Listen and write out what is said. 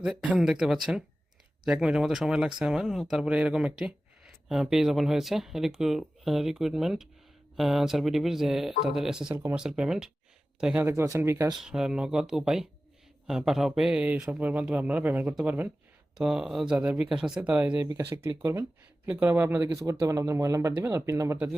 দেখতে পাচ্ছেন যে 1 মিনিটের মতো সময় লাগছে আমার। তারপরে এরকম একটি পেজ ওপেন হয়েছে, রিক্রুটমেন্ট আনসার ভিডিপির যে তাদের এসএসএল কমার্সের পেমেন্ট। তো এখানে দেখতে পাচ্ছেন বিকাশ, নগদ, উপায়, পাঠাও পে, এই সবের মাধ্যমে আপনারা পেমেন্ট করতে পারবেন। তো যাদের বিকাশ আছে তারা এই যে বিকাশে ক্লিক করবেন। ক্লিক করার পর আপনাদের কিছু করতে হবে না, আপনার মোবাইল নাম্বার দিবেন আর পিন নাম্বারটা দিলে।